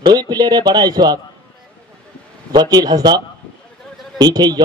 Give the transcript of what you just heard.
ᱱᱩᱭ ᱯᱞᱮᱭᱟᱨ ᱮ ᱵᱟᱲᱟᱭ ᱦᱚᱪᱚᱣᱟ ᱣᱟᱠᱤᱞ ᱦᱟᱸᱥᱫᱟ ᱢᱤᱫᱴᱮᱡ।